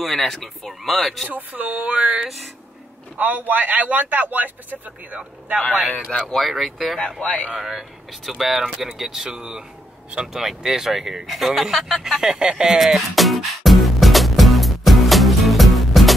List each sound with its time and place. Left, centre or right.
0.0 s speech: centre
1.3 s speech: right
1.7 s a sound: right
2.2 s speech: centre
3.2 s speech: right
6.2 s speech: centre
7.2 s a man's voice: left
7.5 s speech: centre
12.2 s speech: centre
12.7 s music: centre